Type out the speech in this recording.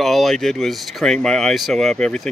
All I did was crank my ISO up. Everything